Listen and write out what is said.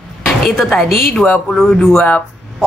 Itu tadi 22.